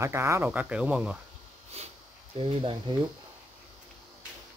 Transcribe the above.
Cá đồ các kiểu mọi người, chứ đang thiếu.